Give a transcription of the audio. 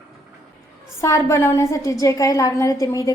सार बनवण्यासाठी जे काही लागणार आहे ते मी इथे.